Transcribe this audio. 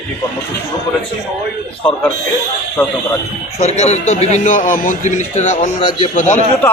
এই কর্মসূচি শুরু করেছি সরকারকে সচেতন করার জন্য। সরকারের তো বিভিন্ন মন্ত্রী মিনিস্টাররা অন্য রাজ্যে প্রধান। মন্ত্রী তো।